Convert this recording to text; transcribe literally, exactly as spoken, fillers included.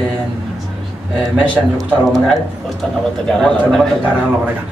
Meeshaan ay ku taalo magaceed? Warta Nabadda, gaar ahaan. Warta Nabadda, gaar ahaan Laba Dhagax.